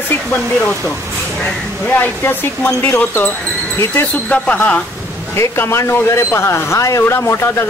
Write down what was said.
ऐतिहासिक मंदिर होतं, हे ऐतिहासिक मंदिर होतं. इथे सुद्धा पहा, हे कमांड वगैरे पहा, हा एवढा मोठा दगड.